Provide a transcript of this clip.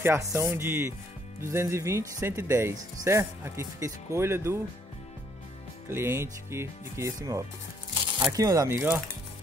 Fiação de 220, 110, certo? Aqui fica a escolha do cliente que adquirir esse imóvel. Aqui, meus amigos, ó.